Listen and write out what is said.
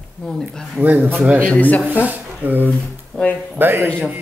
Nous, on n'est pas. Ouais, c'est vrai, il y a des surfeurs. Ouais. Bah,